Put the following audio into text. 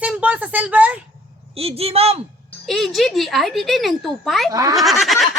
Symbol sa silver? EG, ma'am. AGDI, di din 925.